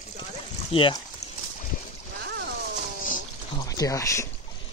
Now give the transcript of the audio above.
Yeah. Wow. Oh my gosh.